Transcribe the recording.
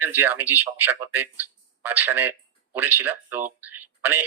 যে আমি যে সমস্যার মধ্যে মাঝখানে পড়েছিলাম, তো মানে।